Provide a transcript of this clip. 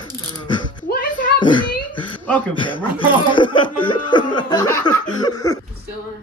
What is happening? Welcome, Cameron. Still.